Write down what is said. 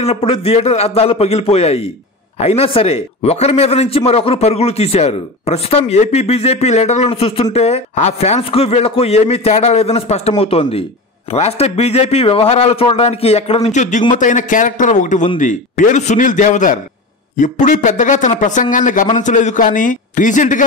Theatre అద్దాలు పగిలిపోయాయి. అయినా సరే ఒకరి మీద నుంచి మరొకరు పరుగులు తీశారు. ప్రస్తుతం ఏపీ బీజేపీ లీడర్లను చూస్తుంటే ఆ ఫ్యాన్స్ కు వీళ్లకు ఏమీ తేడా లేదని స్పష్టమవుతోంది. రాష్ట్ర బీజేపీ వ్యవహారాలు చూడడానికి ఎక్కడి నుంచో దిగుమతైన క్యారెక్టర్ ఒకటి ఉంది. పేరు సునీల్ దేవధర్. ఎప్పుడూ పెద్దగా తన ప్రసంగాన్ని గమనించలేదు, కానీ రీసెంట్ గా